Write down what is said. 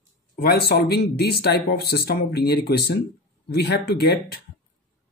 While solving this type of system of linear equation, we have to get